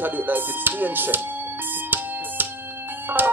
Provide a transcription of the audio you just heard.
I do it like it's ancient.